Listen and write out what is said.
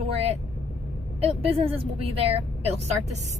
It. Businesses will be there. It'll start to